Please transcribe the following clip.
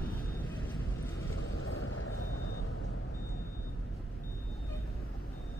(no speech)